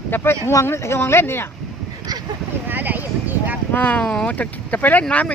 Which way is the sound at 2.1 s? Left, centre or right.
Right.